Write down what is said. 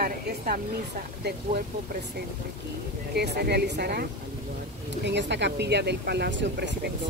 Esta misa de cuerpo presente que se realizará en esta capilla del Palacio Presidencial.